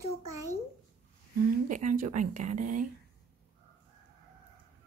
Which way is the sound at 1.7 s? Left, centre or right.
Right.